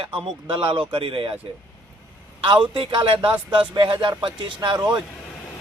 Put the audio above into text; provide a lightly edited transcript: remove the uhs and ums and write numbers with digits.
અમુક દલાલો કરી રહ્યા છે. આવતીકાલે 10/10/2025ના રોજ.